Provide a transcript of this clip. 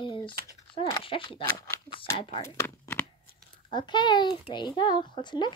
It's not that stretchy though. That's the sad part. Okay, there you go. What's the next?